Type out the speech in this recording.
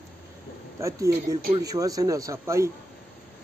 تتی بالکل شواسنا صفائی۔